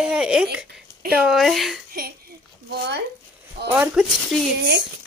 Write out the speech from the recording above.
है एक toy ball और कुछ ट्रीट्स।